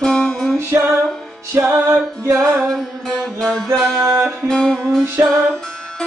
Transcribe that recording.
پوشم، شب گر به قدح نوشم.